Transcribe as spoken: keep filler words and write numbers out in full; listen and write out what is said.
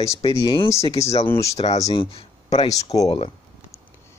Experiência que esses alunos trazem para a escola.